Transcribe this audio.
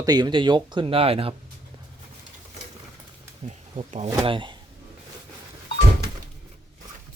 ติมันจะยกขึ้นได้นะครับ นี่กระเป๋าอะไร